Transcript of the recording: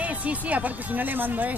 Sí, aparte si no le mando esto.